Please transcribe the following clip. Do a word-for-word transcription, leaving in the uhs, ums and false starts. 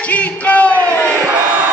México!